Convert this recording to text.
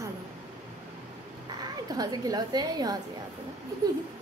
खा लो। कहाँ से खिलाते हैं? यहाँ से, यहाँ से ना।